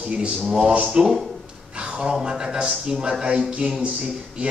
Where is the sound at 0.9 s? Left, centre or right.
Centre.